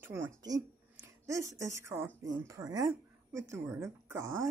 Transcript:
20. This is Coffee and Prayer with the Word of God.